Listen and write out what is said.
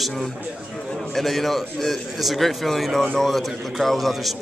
Soon. And, you know, it's a great feeling, you know, knowing that the crowd was out there.